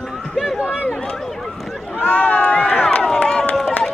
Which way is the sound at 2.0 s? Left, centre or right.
Left.